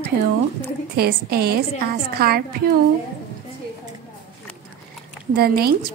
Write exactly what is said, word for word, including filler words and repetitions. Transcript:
This is a Scorpio. The next.